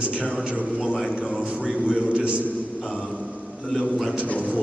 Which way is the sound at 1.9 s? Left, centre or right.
Right.